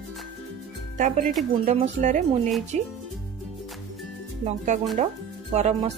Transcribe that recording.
ତାପରେ ଏଠି ଗୁଣ୍ଡ ମସଲାରେ ମୁଁ ନେଇଛି ଲଙ୍କାଗୁଣ୍ଡ, ଗରମ।